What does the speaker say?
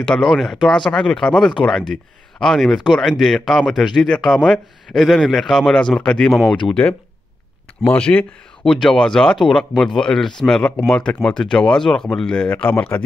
يطلعون يحطون على الصفحة يقول لك ما مذكور عندي، أنا مذكور عندي اقامه، تجديد اقامه، إذا الإقامة لازم القديمة موجودة، ماشي، والجوازات ورقم اسمه الرقم مالتك مالت الجواز ورقم الإقامة القديمة.